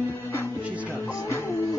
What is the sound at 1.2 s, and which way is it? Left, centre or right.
Music, left.